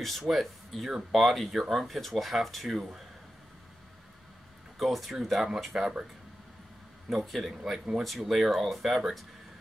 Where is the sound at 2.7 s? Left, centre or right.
Centre.